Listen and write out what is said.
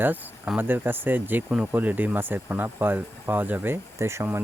আমাদের কাছে যে কোনো কোয়ালিটির মাছের পোনা পাওয়া যাবে। তাই সম্মানিত।